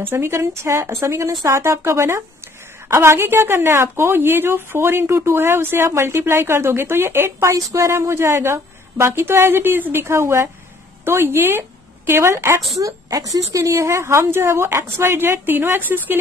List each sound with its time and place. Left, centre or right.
0.1 s a woman's voice: right